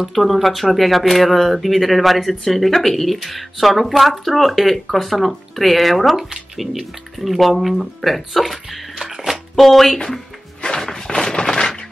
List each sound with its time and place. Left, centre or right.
0.1 s speech: centre
6.1 s speech: centre
9.0 s music: centre
9.6 s speech: centre
10.6 s a sound: left